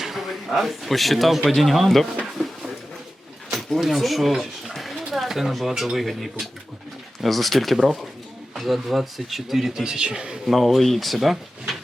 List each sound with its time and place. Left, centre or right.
0.0 s a man's voice: centre
2.4 s a sound: centre
3.8 s speech: centre
9.8 s a man's voice: centre
10.4 s speech: centre